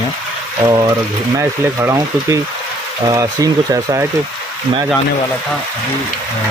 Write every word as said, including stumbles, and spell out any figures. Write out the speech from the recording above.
और मैं इसलिए खड़ा हूँ क्योंकि आ, सीन कुछ ऐसा है कि मैं जाने वाला था अभी।